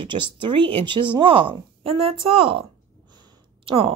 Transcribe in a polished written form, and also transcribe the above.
Just 3 inches long, and that's all. Oh.